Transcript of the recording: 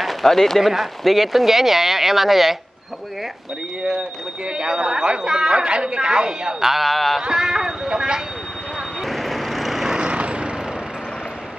Đi tính ghé nhà em anh hay vậy? Không có ghé, mà đi bên kia cầu là mình khỏi chạy lên cái cầu.